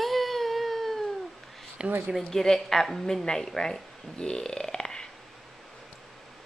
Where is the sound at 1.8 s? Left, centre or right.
Right.